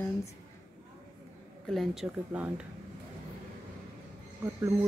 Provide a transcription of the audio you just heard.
कलेंचो के प्लांट और।